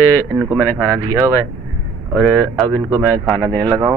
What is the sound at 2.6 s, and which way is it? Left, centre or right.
Speech, centre.